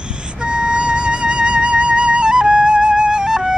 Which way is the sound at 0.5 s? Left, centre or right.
Right.